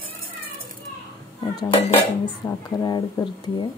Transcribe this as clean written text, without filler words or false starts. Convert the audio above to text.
याच्यामध्ये आता मी साखर ॲड करते आहे.